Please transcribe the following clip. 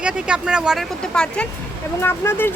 থেকে আপনারা অর্ডার করতে পারছেন এবং আপনাদের।